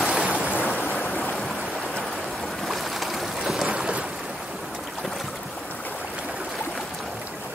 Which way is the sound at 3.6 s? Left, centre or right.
Right.